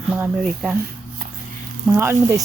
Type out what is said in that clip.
Mga American. Mga mo.